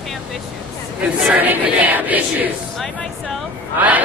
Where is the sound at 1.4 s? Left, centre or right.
Right.